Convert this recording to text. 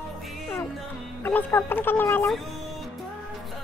अब मैं इसको ओपन करने वाला हूँ।